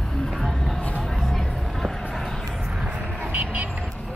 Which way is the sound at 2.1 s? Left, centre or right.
Centre.